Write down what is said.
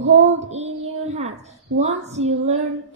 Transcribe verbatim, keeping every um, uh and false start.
Hold in your hands. Once you learn.